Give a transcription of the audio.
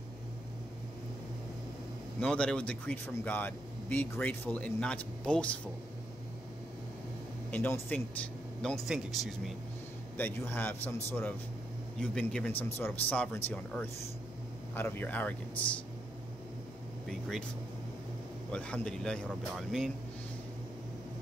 Know that it was decreed from God. Be grateful and not boastful. And don't think, that you have some sort of, you've been given some sort of sovereignty on earth out of your arrogance. Be grateful. Walhamdulillahi Rabbil Alameen.